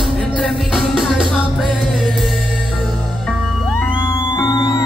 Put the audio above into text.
Entre mi tinta y papel.